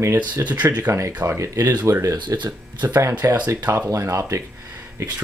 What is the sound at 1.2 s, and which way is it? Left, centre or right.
Speech, right.